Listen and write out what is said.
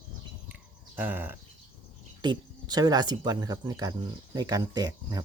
ติดใช้เวลา 10 วันนะครับในการแตกนะครับ